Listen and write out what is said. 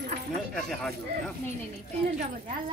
मैं ऐसे हाथ जोड़ रहे हैं। नहीं नहीं नहीं।